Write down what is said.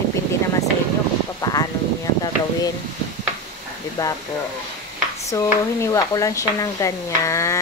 Depende naman sa inyo kung papaano niyo gagawin. Diba po? So, hiniwa ko lang siya ng ganyan.